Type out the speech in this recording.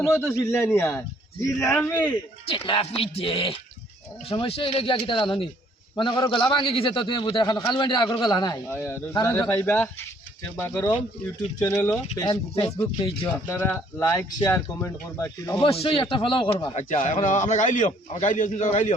সময় তো চিল্লানি আর। জিলাপি। জিলাপি দে। সমস্যা অইলো গিয়া কিতা জানো নি? মনে করো গলা ভাঙ্গি গেছে তো তুমি বুঝে এখন কালুয়ান্ডির আগর গলা নাই। হয়, আর কারণ পাইবা, গরম ইউটিউব চ্যানেলও, ফেসবুক পেজ। আপনারা like, share, comment করবা, কিরকম অবশ্যই একটা ফলো করবা। আচ্ছা, এখন আমরা গাইলিও, আমরা গাইলিও, তুমি গাইলিও।